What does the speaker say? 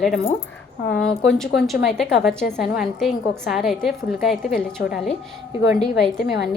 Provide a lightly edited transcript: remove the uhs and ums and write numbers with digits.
వెళ్ళడము. కొంచెం కొంచెం అయితే కవర్ చేశాను అంతే. ఇంకొకసారి అయితే ఫుల్గా అయితే వెళ్ళి చూడాలి. ఇగోండి ఇవైతే మేము అన్ని.